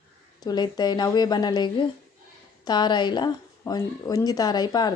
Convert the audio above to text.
ತೂಲೆ ಇತ್ತೆ ಐನ್ ಅವ್ವೇ ಬನಲೆಗ್ ತಾರಾಯಿಲ ಒಂಜಿ ತಾರಾಯಿ ಪಾಡ್ದೆ.